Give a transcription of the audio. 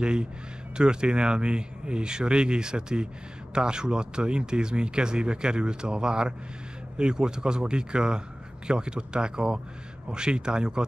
Megyei Történelmi és Régészeti Társulat intézmény kezébe került a vár. Ők voltak azok, akik kialakították a sétányokat.